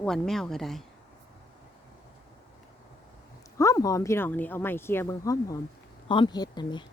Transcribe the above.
อ้วนแมวก็ได้ หอมหอมพี่น้องนี่เอาไม้เคลียร์เบิ่งหอมหอมหอมเห็ดนะแม่